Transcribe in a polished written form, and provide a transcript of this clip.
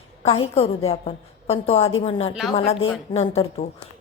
काही करू दे आपण, पण तो आधी म्हणणार की मला दे, नंतर तू.